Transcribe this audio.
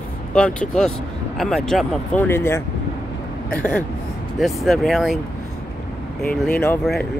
Oh, I'm too close. I might drop my phone in there. This is the railing. And you lean over it and